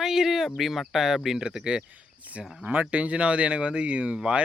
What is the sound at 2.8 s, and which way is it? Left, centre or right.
Speech, right.